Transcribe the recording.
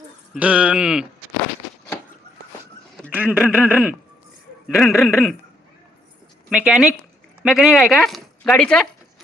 Drawn drawn drawn drawn drawn drawn drawn drawn. Mechanic, mechanic आहे का गाडीचा?